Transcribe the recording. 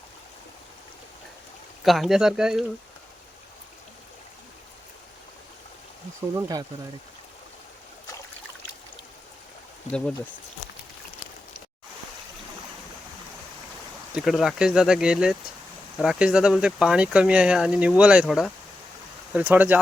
कांद्यासारखा आहे हो. सोलून ठेवायचं डायरेक्ट. जबरदस्त. तिकडे राकेश दादा गेलेत. राकेश दादा बोलते पाणी कमी आहे आणि निव्वल आहे थोडा, तरी थोडा जास्त.